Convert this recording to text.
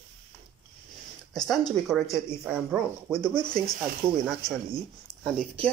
I stand to be corrected if I am wrong. With the way things are going actually, and if care